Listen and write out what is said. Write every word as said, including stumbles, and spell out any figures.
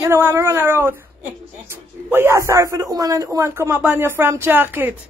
You know I'm run her out. But you're sorry for the woman and the woman come and ban you from chocolate.